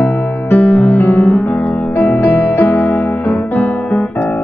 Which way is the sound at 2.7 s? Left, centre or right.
Left.